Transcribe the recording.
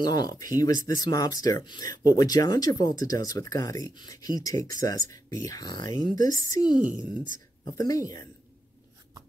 Off. He was this mobster. But what John Travolta does with Gotti, he takes us behind the scenes of the man.